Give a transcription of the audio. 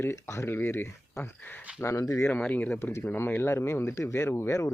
அவர்கள் வேறு. நான் வந்து வேறு மாதிரிங்கிறத புரிஞ்சுக்கணும். நம்ம எல்லாருமே வந்துட்டு வேறு வேறு ஒரு.